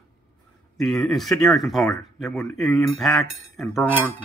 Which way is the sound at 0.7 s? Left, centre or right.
Centre.